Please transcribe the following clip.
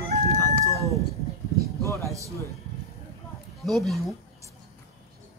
Drink at all. God, I swear. No be you.